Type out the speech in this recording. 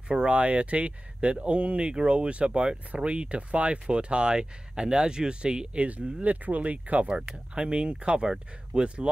Variety that only grows about 3 to 5 foot high, and as you see is literally covered, I mean covered, with